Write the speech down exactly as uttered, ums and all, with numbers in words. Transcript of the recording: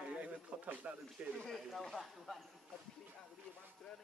ឯងថតធម្មតាដូចគេ។ ត្រូវ។